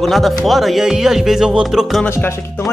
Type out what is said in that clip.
Nada fora, e aí às vezes eu vou trocando as caixas que estão